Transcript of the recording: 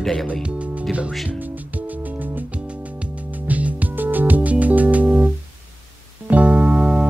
Daily Devotion.